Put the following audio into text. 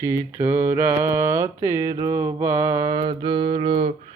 রাতের বাদল।